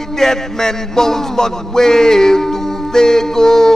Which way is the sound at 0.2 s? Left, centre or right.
Centre.